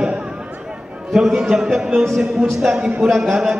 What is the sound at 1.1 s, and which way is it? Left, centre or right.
Speech, centre.